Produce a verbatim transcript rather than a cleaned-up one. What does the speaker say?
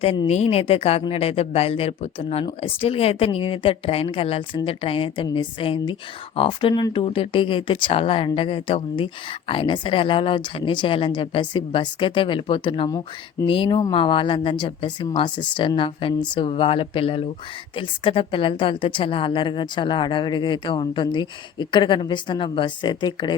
నేనైతే కాకినాడ అయితే బయలుదేరిపోతున్నాను. స్టిల్గా అయితే నేనైతే ట్రైన్కి వెళ్ళాల్సిందే, ట్రైన్ అయితే మిస్ అయింది. ఆఫ్టర్నూన్ టూ థర్టీకి అయితే చాలా ఎండగా అయితే ఉంది. అయినా సరే ఎలా అలా జర్నీ చేయాలని చెప్పేసి బస్కి అయితే వెళ్ళిపోతున్నాము. నేను మా వాళ్ళందరని చెప్పేసి మా సిస్టర్, నా ఫ్రెండ్స్, వాళ్ళ పిల్లలు, తెలుసు కదా పిల్లలతో వెళ్తే చాలా అల్లరిగా చాలా హడావిడిగా అయితే ఉంటుంది. ఇక్కడ కనిపిస్తున్న బస్సు అయితే ఇక్కడ.